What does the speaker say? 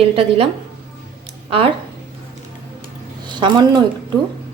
তেলটা দিলাম, আর সামান্য একটু।